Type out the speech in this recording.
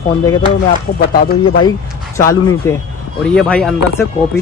Phone देखे तो मैं आपको बता दूँ ये भाई चालू नहीं थे और ये भाई अंदर से कॉपी।